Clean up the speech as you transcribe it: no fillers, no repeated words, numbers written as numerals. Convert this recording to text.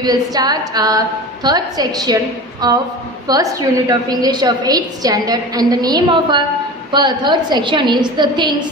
We will start our third section of first unit of English of 8th standard, and the name of our third section is The Things.